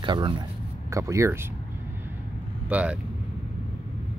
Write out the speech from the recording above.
Cover in a couple years. But